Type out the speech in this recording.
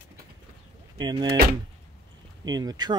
And then in the trunk,